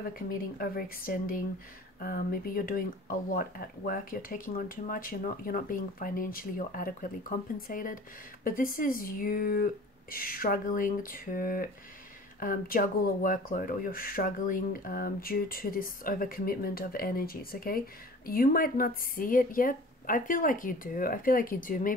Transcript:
Overcommitting, overextending. Maybe you're doing a lot at work, you're taking on too much, you're not being financially or adequately compensated. But this is you struggling to juggle a workload, or you're struggling due to this overcommitment of energies, okay? You might not see it yet. I feel like you do. I feel like you do.